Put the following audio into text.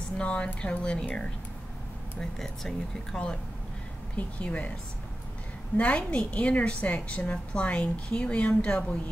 Non-collinear with it, so you could call it PQS. Name the intersection of plane QMW